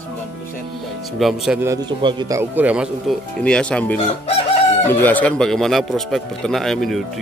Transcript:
90 cm. Nanti coba kita ukur ya Mas, untuk ini ya, sambil menjelaskan bagaimana prospek beternak ayam